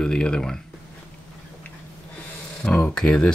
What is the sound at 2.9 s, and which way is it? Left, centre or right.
Speech, centre.